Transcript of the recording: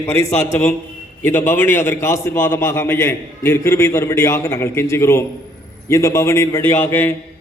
பறைசாற்றவும் இந்த பவனி அதற்கு ஆசீர்வாதமாக அமைய நீர் கிருபை தரும்படியாக நாங்கள் கெஞ்சுகிறோம். இந்த பவனியின் வழியாக